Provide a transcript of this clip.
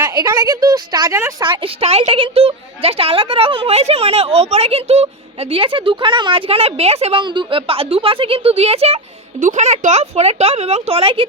এখানে কিন্তু সাজানোর স্টাইলটা কিন্তু জাস্ট আলাদা রকম হয়েছে, মানে ওপরে কিন্তু দিয়েছে দুখানা, মাঝখানে বেস এবং দুপাশে কিন্তু দিয়েছে দুখানা টপ, ফোরের টপ এবং তলায় কিন্তু।